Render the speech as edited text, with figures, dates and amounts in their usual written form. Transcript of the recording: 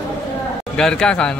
घर का खाना.